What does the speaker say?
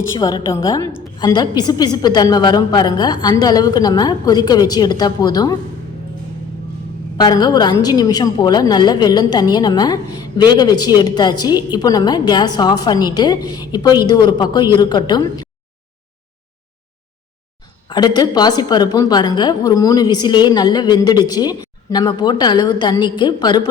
வரட்டுங்க. அந்த பிசுபிசுப்பு தன்மை வரும் பாருங்கள். அந்த அளவுக்கு நம்ம கொதிக்க வச்சு எடுத்தால் போதும். பாருங்கள், ஒரு 5 நிமிஷம் போல் நல்ல வெல்லம் தண்ணியை நம்ம வேக வச்சு எடுத்தாச்சு. இப்போ நம்ம கேஸ் ஆஃப் பண்ணிவிட்டு இப்போ இது ஒரு பக்கம் இருக்கட்டும். அடுத்து பாசிப்பருப்பும் பாருங்கள், ஒரு 3 விசிலேயே நல்லா வெந்துடுச்சு. நம்ம போட்ட அளவு தண்ணிக்கு பருப்பு.